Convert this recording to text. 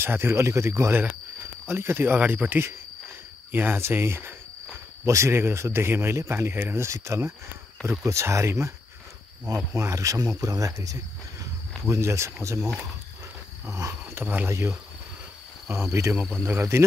साथीहरू अलिकति गलेर अलिकति अगाडिपट्टि यहाँ चाहिँ बसिरहेको जस्तो देखेँ मैले, पानी खाइरहनु शीतलमा रुखको छारीमा। म उहाँहरूसम्म पुऱ्याउँदाखेरि चाहिँ पुगुन्जेलसम्म चाहिँ म तपाईँहरूलाई यो भिडियोमा बन्द गर्दिनँ।